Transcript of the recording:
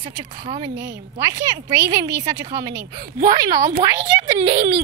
Such a common name. Why can't Raven be such a common name? Why, Mom? Why did you have to name me